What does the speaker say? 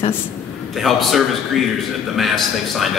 To help serve as greeters at the Mass they've signed